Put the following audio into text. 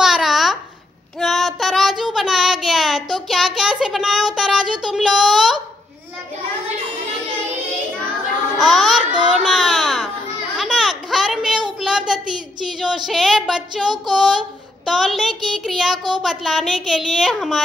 द्वारा तराजू बनाया गया है। तो क्या क्या से बनाए हो तराजू तुम लोग? और दोना, है ना। घर में उपलब्ध चीजों से बच्चों को तौलने की क्रिया को बतलाने के लिए हमारे।